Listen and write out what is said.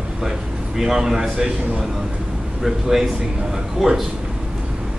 Like reharmonization going on, replacing chords.